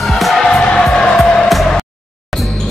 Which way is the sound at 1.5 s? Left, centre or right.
Centre.